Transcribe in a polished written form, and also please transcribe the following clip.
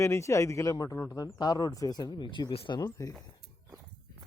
నుంచి 5 కిలోమీటర్లు ఉంటుందండి. Tar road face అండి, మీకు చూపిస్తాను.